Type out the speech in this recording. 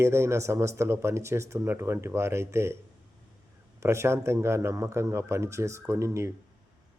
ఏదైనా సంస్థలో పనిచేస్తున్నటువంటి వారైతే ప్రశాంతంగా, నమ్మకంగా పనిచేసుకొని.